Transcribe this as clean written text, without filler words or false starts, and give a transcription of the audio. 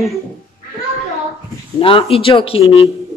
No, i giochini.